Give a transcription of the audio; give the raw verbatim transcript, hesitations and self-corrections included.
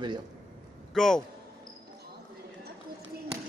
Video. Go.